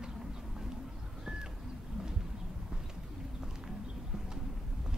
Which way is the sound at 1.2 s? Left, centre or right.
Right.